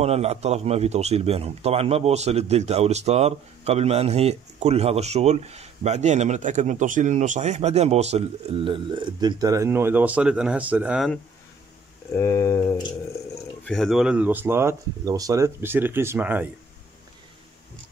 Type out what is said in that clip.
هون على الطرف ما في توصيل بينهم. طبعا ما بوصل الدلتا أو ال star قبل ما انهي كل هذا الشغل، بعدين لما نتأكد من التوصيل انه صحيح بعدين بوصل الدلتا، لأنه إذا وصلت أنا هسه الآن في هذول الوصلات، إذا وصلت بصير يقيس معاي.